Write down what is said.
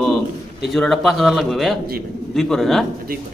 এই জোড়াটা 5000 লাগবে ভাইয়া? জি ভাই। দুই পরে না? দুই পরে।